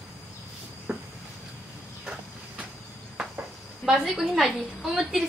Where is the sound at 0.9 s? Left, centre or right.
Right.